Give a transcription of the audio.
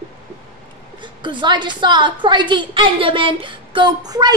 Because I just saw a crazy Enderman go crazy.